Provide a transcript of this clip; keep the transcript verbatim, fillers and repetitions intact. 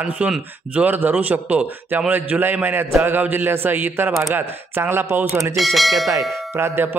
Monsoon जोर धरू शकतो. त्यामुळे जुलै महिन्यात जळगाव जिल्ह्यासह इतर भागात चांगला पाऊस होण्याची शक्यता आहे. प्राध्यापक.